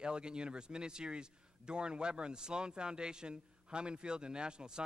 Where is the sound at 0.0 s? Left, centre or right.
Right.